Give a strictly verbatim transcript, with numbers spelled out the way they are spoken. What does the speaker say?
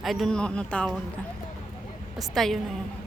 I don't know ano tawag na. Basta yun na yun.